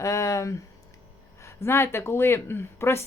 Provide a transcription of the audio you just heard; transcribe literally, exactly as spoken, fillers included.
Е, знаєте, коли м,